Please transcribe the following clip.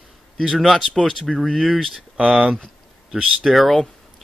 These are not supposed to be reused. They're sterile.